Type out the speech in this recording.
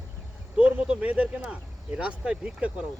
তোর মতো মেয়েদেরকে না এই রাস্তায় ভিক্ষা করা উচিত।